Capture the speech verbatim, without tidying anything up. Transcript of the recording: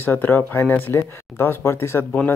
र फाइनेन्सले दस प्रतिशत बोनस।